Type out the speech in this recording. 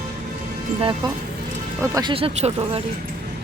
দেখো ওই পাশে সব ছোট গাড়ি।